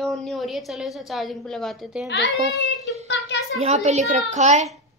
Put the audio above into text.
On नहीं हो रही है। चलो इसे चार्जिंग पे लगा देते हैं। देखो यहाँ पे लिख रखा है।